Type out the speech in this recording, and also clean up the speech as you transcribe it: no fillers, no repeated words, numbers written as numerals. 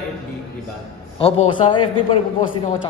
FB, di ba? Opo, sa FB po nagpo-post din ako.